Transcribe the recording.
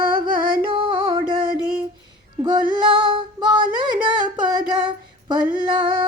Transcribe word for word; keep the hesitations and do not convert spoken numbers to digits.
ನೋಡದೆ ಗೊಲ್ಲ ಬಾಲನ ಪದ ಪಲ್ಲ.